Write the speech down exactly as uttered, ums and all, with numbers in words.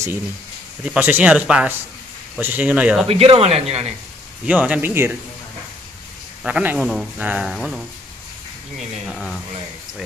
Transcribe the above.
Ini. Jadi posisinya harus pas. Posisinya ngono ya. Oh, pinggir malah nyinane. Iya, kan pinggir. Ora kena ngono. Nah, ngono. Iki ngene. Heeh. Mulai.